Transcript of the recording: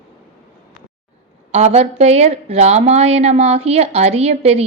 அவர் பெயர் இராமாயணமாகிய அரிய பெரிய.